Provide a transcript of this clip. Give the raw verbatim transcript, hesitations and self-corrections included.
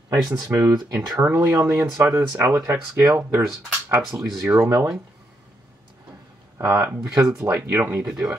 Nice and smooth. Internally on the inside of this Eletech scale, there's absolutely zero milling. Uh, because it's light, you don't need to do it.